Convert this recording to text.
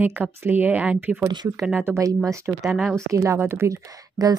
Cups लिए and फिर photoshoot करना तो भाई मस्ट होता है ना, उसके अलावा तो फिर गर्ल्स।